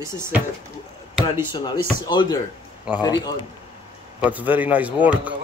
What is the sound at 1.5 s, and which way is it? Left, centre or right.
Speech, centre.